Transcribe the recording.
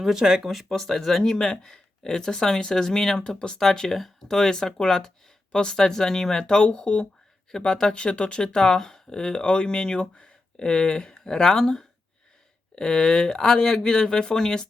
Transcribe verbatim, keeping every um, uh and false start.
Zazwyczaj jakąś postać z anime. Czasami sobie zmieniam te postacie. To jest akurat postać z anime Touhou. Chyba tak się to czyta, o imieniu Ran. Ale jak widać, w iPhone'ie jest